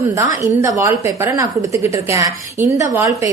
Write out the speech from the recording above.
தான் இந்த வால்பேப்பரை நான் கொடுத்துக்கிட்டு இருக்கேன். இந்த வால்பேப்பர்.